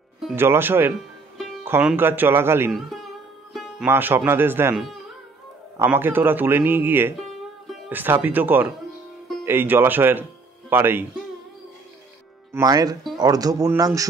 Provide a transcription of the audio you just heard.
জলাশয়ের খনন কাজ চলাকালীন মা স্বপ্নাদেশ দেন, আমাকে তোরা তুলে নিয়ে গিয়ে স্থাপিত কর এই জলাশয়ের পাড়েই। মায়ের অর্ধপূর্ণাংশ।